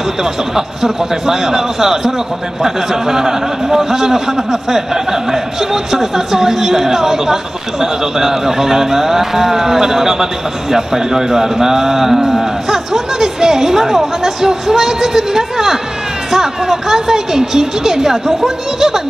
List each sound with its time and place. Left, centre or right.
0.2 s a man's voice: centre